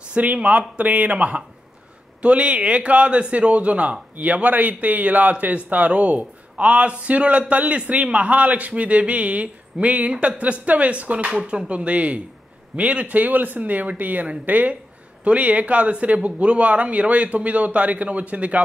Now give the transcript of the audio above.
శ్రీమాత్రే నమః. తొలి ఏకాదశి రోజున ఎవరైతే ఇలా చేస్తారో ఆ సిరుల తల్లి శ్రీ మహాలక్ష్మీదేవి మీ ఇంట త్రిష్ట వేసుకొని కూర్చుంటుంది. మీరు చేయవలసింది ఏమిటి అని అంటే, తొలి ఏకాదశి రేపు గురువారం 29వ తారీఖున వచ్చింది.